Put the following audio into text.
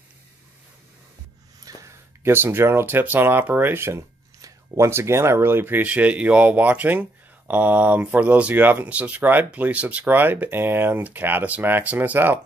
Give some general tips on operation. Once again, I really appreciate you all watching. For those of you who haven't subscribed, please subscribe, and Catus Maximus out.